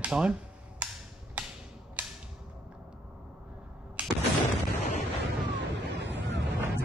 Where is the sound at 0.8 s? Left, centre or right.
Right.